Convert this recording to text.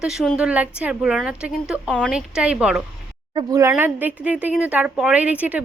তো সুন্দর লাগছে। আর ভোলানাথটা কিন্তু অনেকটাই বড়। আর ভোলানাথ দেখতে দেখতে কিন্তু তারপরেই দেখছি একটা